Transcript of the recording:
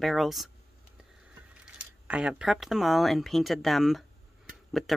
Barrels. I have prepped them all and painted them with the